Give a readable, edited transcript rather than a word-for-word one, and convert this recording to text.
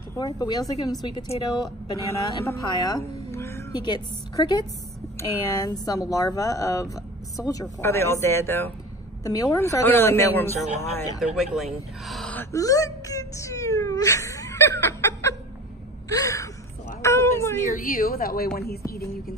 But we also give him sweet potato, banana, and papaya. Wow. He gets crickets and some larvae of soldier flies. Are they all dead though? The mealworms are the only mealworms are alive. Yeah. They're wiggling. Look at you. So I will put this near you. That way when he's eating, you can